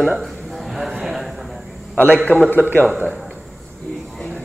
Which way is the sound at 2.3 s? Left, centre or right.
Left.